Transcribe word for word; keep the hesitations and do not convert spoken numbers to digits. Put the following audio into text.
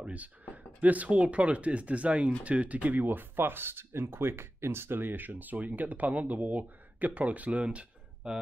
This whole product is designed to, to give you a fast and quick installation. So you can get the panel on the wall, get products learned.